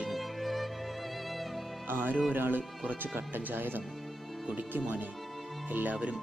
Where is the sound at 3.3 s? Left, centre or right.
Right.